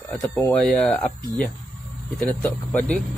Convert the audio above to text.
Ataupun wayar api lah. Kita letak kepada.